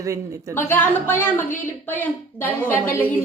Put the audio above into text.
Rin ito. Mag-ano pa yan, maglilib pa yan. Dahil Oo, dadalhin.